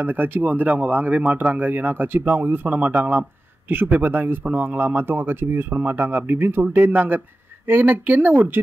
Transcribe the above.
அந்த கர்ச்சீப்பை வந்துட்டு அவங்க வாங்கவே மாட்டுறாங்க. ஏன்னா கர்ச்சீப்லாம் அவங்க யூஸ் பண்ண மாட்டாங்களாம், டிஷ்யூ பேப்பர் தான் யூஸ் பண்ணுவாங்களாம், மற்றவங்க கர்ச்சீப் யூஸ் பண்ண மாட்டாங்க அப்படி இப்படின்னு சொல்லிட்டே இருந்தாங்க. எனக்கு என்ன ஒரு